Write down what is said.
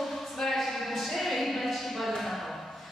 Сворачиваем шею и пальчики падают на пол.